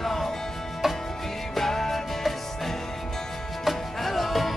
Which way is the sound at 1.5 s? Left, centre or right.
Centre.